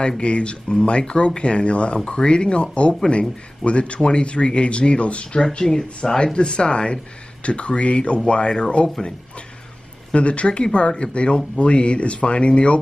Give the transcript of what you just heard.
Gauge microcannula. I'm creating an opening with a 23 gauge needle, stretching it side to side to create a wider opening. Now the tricky part, if they don't bleed, is finding the